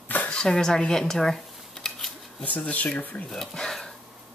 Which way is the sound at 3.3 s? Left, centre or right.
Centre.